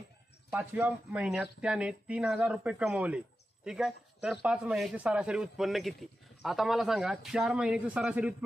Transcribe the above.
पाचव्या महिन्यात त्याने 3000 रुपये कमवले. ठीक आहे, तर 5 महिन्याचे सरासरी उत्पन्न किती? आता मला सांगा, 4 महिन्याचे सरासरी उत्पन्न.